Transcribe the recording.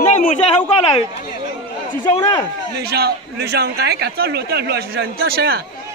Nej mus ze hauv koj lawm, tsis zoo na. Lwm zaus nqa ib kav txoj hlua coj hlua zos coj saib.